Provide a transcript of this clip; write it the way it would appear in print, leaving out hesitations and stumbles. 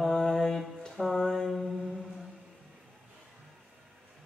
Time.